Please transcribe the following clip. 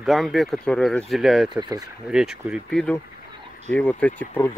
Дамбе, которая разделяет эту речку Рипиду и вот эти пруды.